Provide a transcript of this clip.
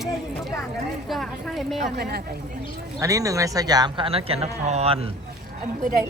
จ้าใช่แม่ อันนี้หนึ่งในสยามครับอันนั้นแก่นนคร อันมือใด